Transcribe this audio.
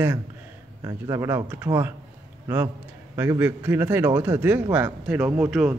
Chúng ta bắt đầu kích hoa, đúng không? Và cái việc khi nó thay đổi thời tiết các bạn, thay đổi môi trường.